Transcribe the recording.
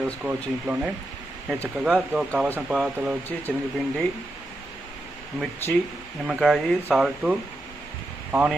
చేసుకోవచ్చు ఇంట్లోనే. చక్కగా కావాల్సిన పదార్థాలు వచ్చి శనగపిండి, మిర్చి, నిమ్మకాయ, సాల్టు, ఆనియన్.